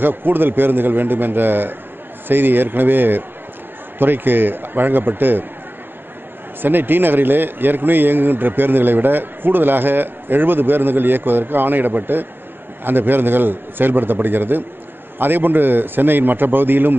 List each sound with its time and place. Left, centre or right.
0.0 s a man's voice: right
6.6 s a man's voice: right